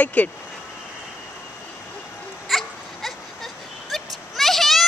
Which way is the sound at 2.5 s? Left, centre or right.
Centre.